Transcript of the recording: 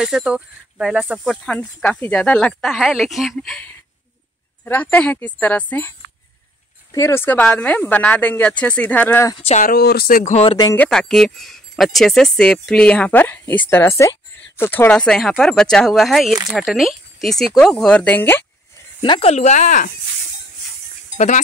वैसे तो बैला सबको ठंड काफ़ी ज़्यादा लगता है, लेकिन रहते हैं किस तरह से। फिर उसके बाद में बना देंगे अच्छे से, इधर चारों ओर से घोर देंगे ताकि अच्छे से सेफली यहाँ पर इस तरह से। तो थोड़ा सा यहाँ पर बचा हुआ है ये झटनी, इसी को घोर देंगे ना कलुआ बदमाश।